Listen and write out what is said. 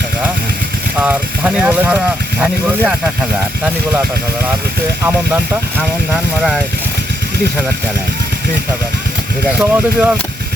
টাকা। আর ধানি বলে? ধানি বলে 28,000। ধানি বলে 28,000। আর হচ্ছে আমন ধানটা? আমন ধান মরায় 20,000 টাকা। 20,000। সমাজে।